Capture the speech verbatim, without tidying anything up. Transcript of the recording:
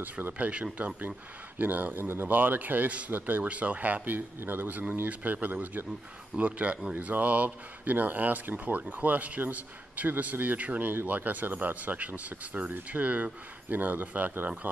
For the patient dumping, you know, in the Nevada case that they were so happy, you know, that was in the newspaper that was getting looked at and resolved, you know, ask important questions to the city attorney, like I said about section six thirty-two, you know, the fact that I'm